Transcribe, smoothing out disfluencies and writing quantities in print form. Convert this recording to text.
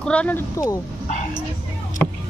Okra na dito.